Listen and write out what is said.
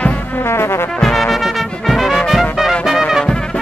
(no speech)